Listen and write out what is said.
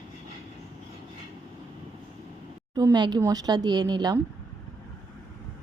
একটু ম্যাগি মশলা দিয়ে নিলাম।